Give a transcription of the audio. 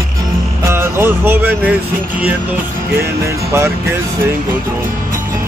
A dos jóvenes inquietos que en el parque se encontró.